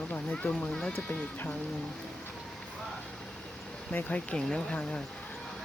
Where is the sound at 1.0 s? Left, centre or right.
Left.